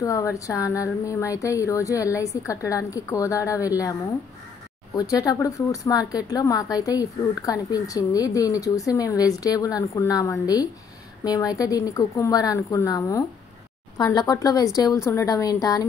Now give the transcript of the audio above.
To our channel. మేమైతే ఈరోజు LIC కట్టడానికి కోదాడ వెళ్ళాము. వచ్చేటప్పుడు ఫ్రూట్స్ మార్కెట్లో మాకైతే ఈ ఫ్రూట్ కనిపించింది. దీన్ని చూసి మేము వెజిటేబుల్ అనుకున్నామండి. మేమైతే దీన్ని కుకుంబర్ అనుకున్నాము. పండ్ల కొట్లో వెజిటేబుల్స్ ఉండటం ఏంటా అని.